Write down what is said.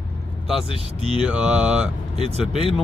Dass ich die EZB-Nummer